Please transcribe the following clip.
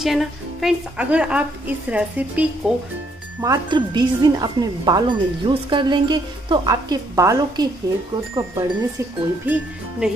Friends, अगर आप इस रेसिपी को मात्र 20 दिन अपने बालों में यूज़ कर लेंगे तो आपके बालों की हेयर ग्रोथ को बढ़ने से कोई भी नहीं।